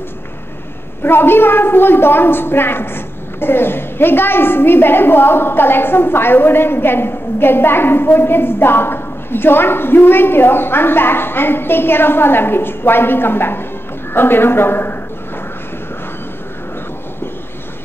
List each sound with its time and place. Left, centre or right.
1.0 s a woman's voice: left